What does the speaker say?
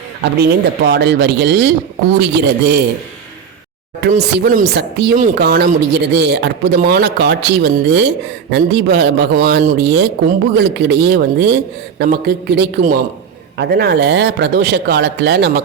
அப்படின்னு இந்த பாடல் வரிகள் கூறுகிறது. மற்றும் சிவனும் சக்தியும் காண முடிகிறது. அற்புதமான காட்சி வந்து நந்தி பகவானுடைய கொம்புகளுக்கு இடையே வந்து நமக்கு கிடைக்குமாம். அதனால் பிரதோஷ காலத்தில் நம்ம.